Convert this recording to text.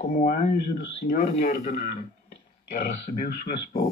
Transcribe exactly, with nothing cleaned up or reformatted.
Como o anjo do Senhor lhe ordenara, e recebeu sua esposa.